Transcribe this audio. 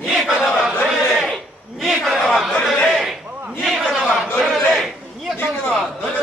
Ніконова до людей! Ніконова до людей! Ніконова до людей! Ніконова до людей!